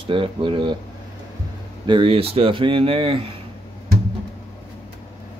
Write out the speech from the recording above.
Stuff, but there is stuff in there.